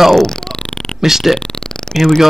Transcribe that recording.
Oh, missed it. Here we go.